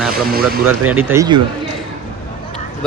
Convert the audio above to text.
આપણે મુહૂર્ત મુહૂર્ત રેડી થઈ ગયું.